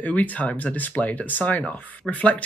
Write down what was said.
UWI times are displayed at sign-off. Reflecting